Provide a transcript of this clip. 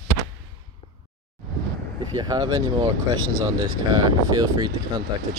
If you have any more questions on this car, feel free to contact the